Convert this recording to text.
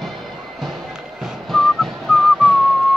(no speech)